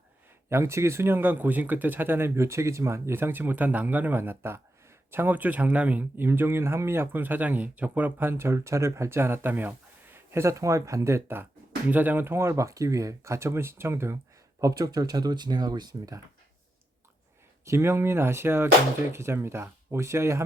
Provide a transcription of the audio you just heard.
양측이 수년간 고심 끝에 찾아낸 묘책이지만 예상치 못한 난관을 만났다. 창업주 장남인 임종윤 한미약품 사장이 적법한 절차를 밟지 않았다며 회사 통합에 반대했다. 임 사장은 통합을 막기 위해 가처분 신청 등 법적 절차도 진행하고 있습니다. 김영민 아시아경제 기자입니다. OCI.